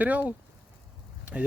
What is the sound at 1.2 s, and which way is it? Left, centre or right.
Clip-clop, centre.